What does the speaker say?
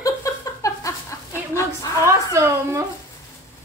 It looks awesome.